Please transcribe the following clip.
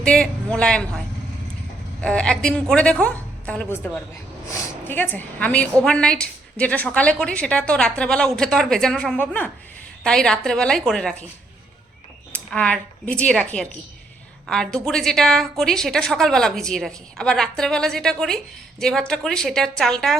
মোলায়েম হয়। একদিন করে দেখো, তাহলে বুঝতে পারবে। ঠিক আছে, আমি ওভারনাইট যেটা সকালে করি সেটা তো রাত্রেবেলা উঠে তো আর ভেজানো সম্ভব না, তাই রাত্রেবেলাই করে রাখি আর ভিজিয়ে রাখি আর কি। আর দুপুরে যেটা করি সেটা সকালবেলা ভিজিয়ে রাখি। আবার রাত্রেবেলা যেটা করি, যে ভাতটা করি সেটার চালটা।